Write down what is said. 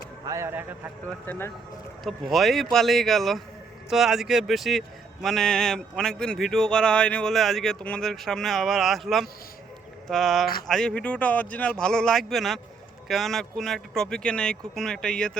ভাই আর একা থাকতে পারছে না। তো ভয়েই পালিয়ে গেল। তো আজকে বেশি মানে অনেকদিন ভিডিও করা হয়নি বলে আজকে তোমাদের সামনে আবার আসলাম। তা আজকে ভিডিওটা অরিজিনাল ভালো লাগবে না, কেননা কোনো একটা টপিকে নেই, কোনো একটা ইয়েতে।